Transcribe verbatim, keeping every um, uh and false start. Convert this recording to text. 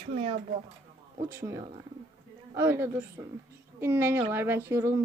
Uçmuyor bu. Uçmuyorlar mı? Öyle dursunlar. Dinleniyorlar. Belki yorulmuş.